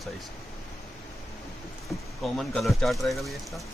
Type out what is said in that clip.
Size common colour chart रहेगा भैया इसका।